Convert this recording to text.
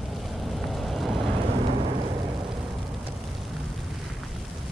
(no speech)